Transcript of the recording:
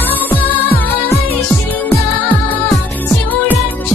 百姓啊，就。